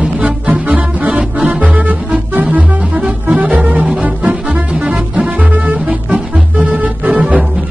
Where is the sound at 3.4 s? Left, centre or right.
Right.